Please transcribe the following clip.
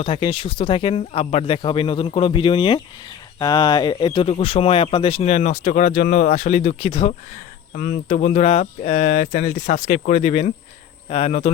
থাকেন, সুস্থ থাকেন। আবার দেখা হবে নতুন কোনো ভিডিও নিয়ে। এতটুকু সময় আপনাদের নষ্ট করার জন্য আসলেই দুঃখিত। তো বন্ধুরা, চ্যানেলটি সাবস্ক্রাইব করে দিবেন নতুন।